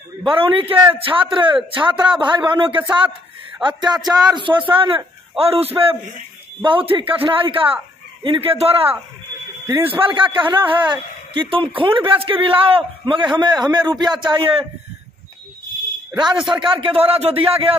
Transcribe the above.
बरौनी के छात्र छात्रा भाई बहनों के साथ अत्याचार, शोषण और उसमें बहुत ही कठिनाई का इनके द्वारा प्रिंसिपल का कहना है कि तुम खून बेच के भी लाओ मगर हमें रुपया चाहिए। राज्य सरकार के द्वारा जो दिया गया।